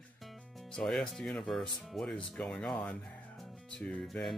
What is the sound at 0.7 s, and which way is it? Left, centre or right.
Speech, centre.